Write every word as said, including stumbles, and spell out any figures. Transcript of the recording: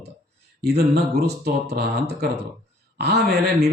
ಇದನ್ನು ಗುರುಸ್ತೋತ್ರ ಅಂತ ಕರೆದ್ರು. ಆಮೇಲೆ.